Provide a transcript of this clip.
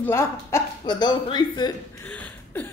Live for no reason.